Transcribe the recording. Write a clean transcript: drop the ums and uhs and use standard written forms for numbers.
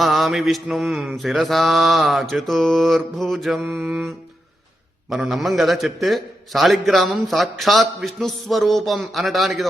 విష్ణుం శిరసా చతుర్భుజం. మనం నమ్మం కదా చెప్తే, శాలిగ్రామం సాక్షాత్ విష్ణు స్వరూపం అనటానికి.